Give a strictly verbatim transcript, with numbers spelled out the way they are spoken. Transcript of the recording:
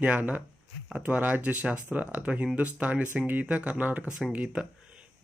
ಅಥವಾ ರಾಜ್ಯಶಾಸ್ತ್ರ ಅಥವಾ ಹಿಂದೂಸ್ತಾನಿ ಸಂಗೀತ, ಕರ್ನಾಟಕ ಸಂಗೀತ.